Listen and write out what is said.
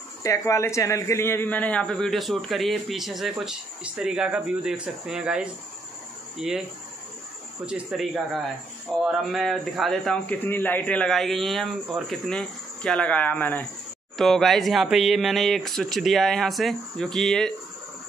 Take वाले channel के लिए भी मैंने यहाँ पे वीडियो शूट करी है। पीछे से कुछ इस तरीका का व्यू देख सकते हैं गाइज, ये कुछ इस तरीका का है। और अब मैं दिखा देता हूँ कितनी लाइटें लगाई गई हैं और कितने क्या लगाया मैंने। तो गाइज़ यहाँ पे ये मैंने एक स्विच दिया है यहाँ से, जो कि ये।